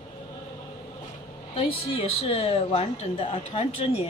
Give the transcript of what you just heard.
东西也是完整的啊，传之年。